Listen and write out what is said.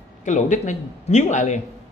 Cái lỗ đít nó nhíu lại liền.